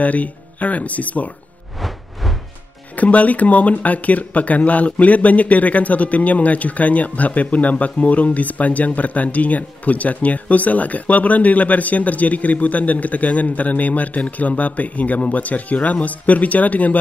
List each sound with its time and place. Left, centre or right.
0.0 s speech: left
1.8 s music: centre
3.0 s speech: left